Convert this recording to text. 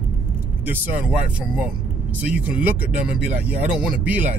discern right from wrong. So you can look at them and be like, yeah, I don't want to be like